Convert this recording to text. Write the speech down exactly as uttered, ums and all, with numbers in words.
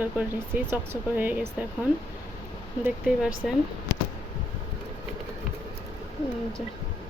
করে নিচ্ছি, চকচকে হয়ে গেছে এখন, দেখতেই পারছেন।